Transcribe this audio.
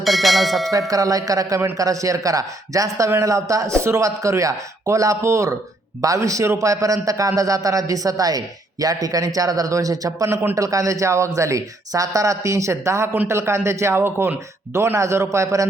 तर channel subscribe करा, like करा, कमेंट करा, शेअर करा. जास्त वेळ न लावता सुरुवात करूया. कोल्हापूर 2200 रुपयापर्यंत कांदा जाताना दिसत आहे. या ठिकाणी 4256 क्विंटल कांद्याची आवक झाली. सातारा 310 क्विंटल कांद्याची आवक होऊन 2000 रुपयापर्यंत.